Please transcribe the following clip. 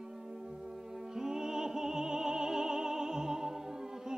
Tu.